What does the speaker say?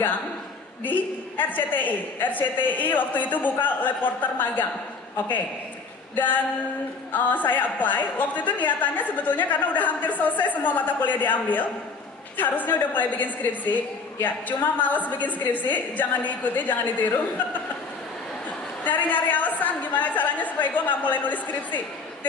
Di RCTI. RCTI waktu itu buka reporter magang. Oke. Dan saya apply. Waktu itu niatannya sebetulnya karena udah hampir selesai semua mata kuliah diambil, harusnya udah mulai bikin skripsi. Ya, cuma males bikin skripsi, jangan diikuti, jangan ditiru. Nyari-nyari alasan gimana caranya supaya gue nggak mulai nulis skripsi.